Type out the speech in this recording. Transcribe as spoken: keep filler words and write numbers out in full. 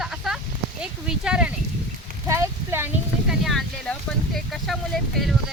असा एक विचाराने, ह्या एक प्लॅनिंगने त्यांनी आणलेलं, पण ते कशामुळे फेल वगैरे.